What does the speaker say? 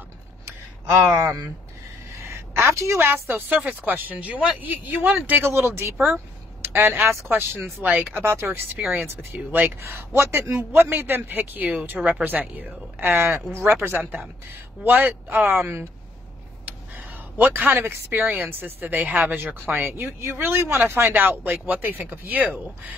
After you ask those surface questions, you want to dig a little deeper and ask questions like about their experience with you, like what made them pick you to represent you and represent them. What kind of experiences do they have as your client? You really want to find out like what they think of you.